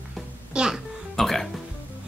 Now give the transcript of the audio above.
Yeah. Okay.